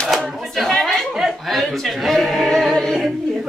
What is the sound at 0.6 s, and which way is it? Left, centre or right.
Chatter, centre.